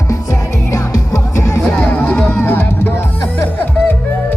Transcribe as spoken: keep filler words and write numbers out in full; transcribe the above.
แค่นี้นะของแท้แค่ อีดมอีดม